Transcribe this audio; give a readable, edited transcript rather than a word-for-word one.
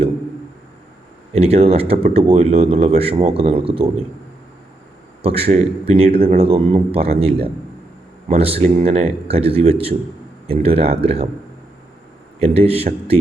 എനിക്കത് നഷ്ടപ്പെട്ടു പോയല്ലോ എന്നുള്ള വിഷമമൊക്കെ നിങ്ങൾക്ക് തോന്നി. പക്ഷേ പിന്നീട് നിങ്ങളതൊന്നും പറഞ്ഞില്ല. മനസ്സിലിങ്ങനെ കരുതി വെച്ചു, എൻ്റെ ഒരാഗ്രഹം, എൻ്റെ ശക്തി.